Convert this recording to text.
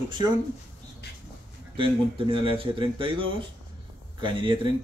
Succión, tengo un terminal H32, cañería 32.